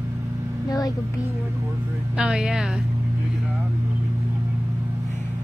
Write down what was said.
No, like a bee one. Oh, yeah. Dig it out and you'll be.